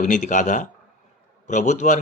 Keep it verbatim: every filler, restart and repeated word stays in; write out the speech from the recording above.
అవినీతి కాదా? ప్రభుత్వానికి.